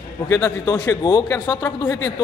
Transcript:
Porque na Triton chegou, que era só a troca do retentor.